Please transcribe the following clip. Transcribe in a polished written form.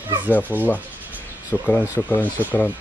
بزاف والله. شكرا شكرا شكرا.